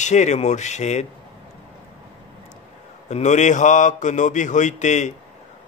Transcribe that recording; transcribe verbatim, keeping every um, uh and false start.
কিসের মোর্শেদ? নূরে হক নবী হইতে।